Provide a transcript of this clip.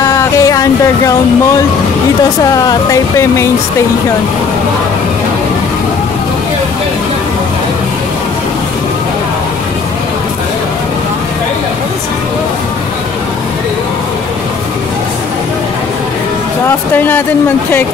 K Underground Mall dito sa Taipei Main Station. So after natin mag-check